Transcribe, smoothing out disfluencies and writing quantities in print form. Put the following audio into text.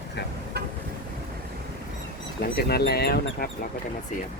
ครับ หลังจากนั้นแล้วนะครับ เราก็จะมาเสียบ